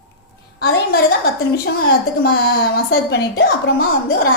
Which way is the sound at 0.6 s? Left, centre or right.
Left.